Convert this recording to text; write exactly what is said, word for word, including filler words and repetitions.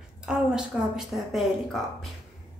Allaskaapista ja peilikaappi.